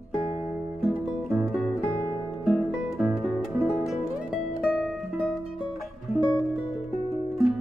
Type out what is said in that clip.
(no speech)